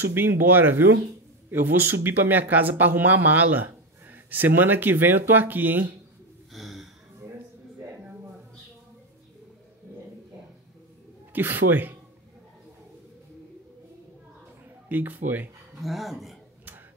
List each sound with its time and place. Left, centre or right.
0.0 s speech: right
6.5 s gasp: centre
11.3 s speech: right
14.9 s speech: right
15.8 s speech: centre